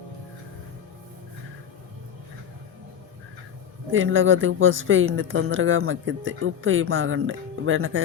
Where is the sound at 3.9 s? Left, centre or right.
Right.